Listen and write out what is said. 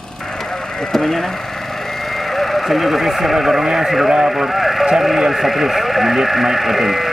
Esta mañana, Charlie Eco 3 Sierra Eco Romeo es operada por Charlie Alfa 3, Juliet Mike Hotel.